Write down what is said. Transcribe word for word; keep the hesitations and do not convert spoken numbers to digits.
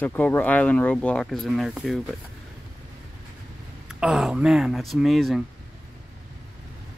So Cobra Island Roadblock is in there too, but oh man, that's amazing.